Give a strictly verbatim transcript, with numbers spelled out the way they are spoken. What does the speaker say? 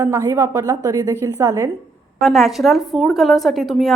नाही वापरला तरी देखील चालेल. नॅचरल फूड कलरसाठी तुम्ही.